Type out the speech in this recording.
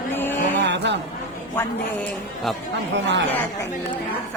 โทรมาหาท่าน One day ครับ ท่านโทรมาหา แค่แต่งลูก